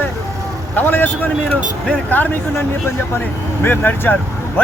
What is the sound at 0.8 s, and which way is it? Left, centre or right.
A man's voice, left.